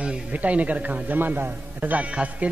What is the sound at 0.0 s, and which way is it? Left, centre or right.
A man's voice, right.